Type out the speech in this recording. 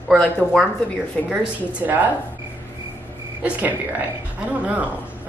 Or like the warmth of your fingers heats it up. This can't be right. I don't know.